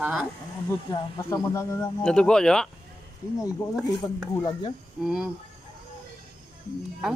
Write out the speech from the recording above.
Ang unod niya. Basta mo na na nga. Nadugo, yo? Hindi, igo na kay paghulag yan. Ang